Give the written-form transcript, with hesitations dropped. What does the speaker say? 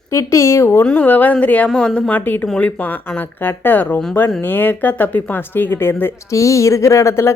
டிட்டி ஒன்றும் விவரம் தெரியாமல் வந்து மாட்டிக்கிட்டு முழிப்பான். ஆனால் கட்டை ரொம்ப நேக்காக தப்பிப்பான் ஸ்ரீகிட்டேருந்து. ஸ்ரீ இருக்கிற இடத்துல.